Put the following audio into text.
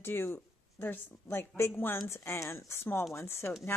There's like big ones and small ones. So now